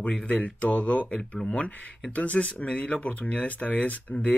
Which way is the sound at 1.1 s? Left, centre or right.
Centre.